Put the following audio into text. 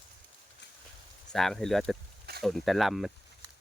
สางให้เหลือแต่ต้นแต่ลำมัน